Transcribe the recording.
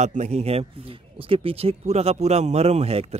नहीं है, उसके पीछे एक पूरा का पूरा मर्म है एक तरह।